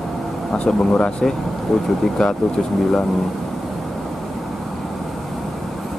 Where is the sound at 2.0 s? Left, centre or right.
Centre.